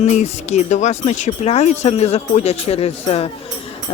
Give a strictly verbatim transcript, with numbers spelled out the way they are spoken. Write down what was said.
Низькі, до вас не чіпляються, не заходять через е,